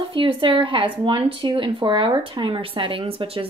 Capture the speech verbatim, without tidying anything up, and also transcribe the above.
Diffuser has one, two, and four hour timer settings, which is